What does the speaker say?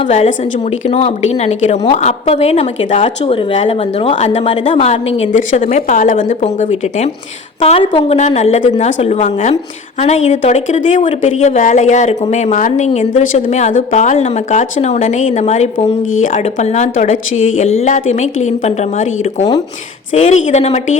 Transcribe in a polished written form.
வேலை செஞ்சு முடிக்கணும் அப்படின்னு நினைக்கிறோமோ அப்போவே நமக்கு ஏதாச்சும் ஒரு வேலை வந்துடும். அந்த மாதிரி தான் மார்னிங் எந்திரிச்சதுமே பாலை வந்து பொங்க விட்டுட்டேன். பால் பொங்குனா நல்லதுன்னு தான் சொல்லுவாங்க. ஆனால் இது துடைக்கிறதே ஒரு பெரிய வேலையாக இருக்குமே. மார்னிங் எந்திரிச்சதுமே அதுவும் பால் நம்ம காய்ச்சின உடனே இந்த மாதிரி பொங்கி அடுப்பெல்லாம் தொடச்சி எல்லாத்தையுமே க்ளீன் பண்ணுற மாதிரி இருக்கும். சரி, இதை நம்ம டீ